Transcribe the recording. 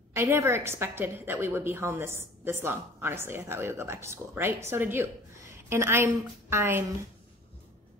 I never expected that we would be home this long. Honestly, I thought we would go back to school, right? So did you. And I'm